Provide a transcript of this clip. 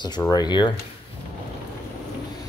Since we're right here.